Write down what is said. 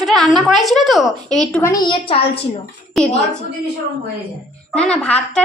সেটা রান্না করাই ছিল তো, এই একটুখানি ইয়ে চাল ছিল, দিয়ে দিয়েছি। অল্প জিনিস ওরম হয়ে যায়। না না, ভাতটা।